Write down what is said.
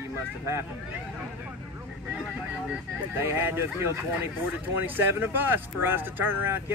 Must have happened. They had to have killed 24 to 27 of us for us to turn around and kill.